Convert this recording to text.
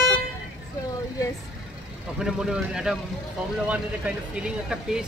So yes. ওখানে মনে হয় একটা ফর্মুলা ওয়ানের kind of feeling একটা পেয়েছি।